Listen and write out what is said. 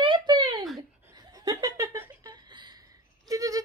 Happened?